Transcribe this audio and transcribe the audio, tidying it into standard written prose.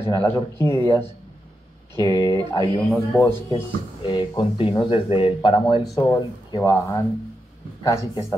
Nacional Las Orquídeas, que hay unos bosques continuos desde el Páramo del Sol que bajan casi que hasta